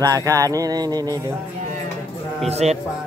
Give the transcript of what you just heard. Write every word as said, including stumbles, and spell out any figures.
ราคานี้นี่นี่นี่ดู พิเศษ.